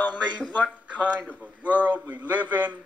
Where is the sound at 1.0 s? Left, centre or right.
Right.